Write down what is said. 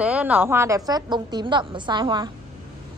Thế nở hoa đẹp phết, bông tím đậm mà sai hoa.